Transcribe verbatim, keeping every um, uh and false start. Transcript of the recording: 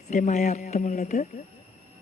കൃത്യമായ അർത്ഥമുള്ളത്.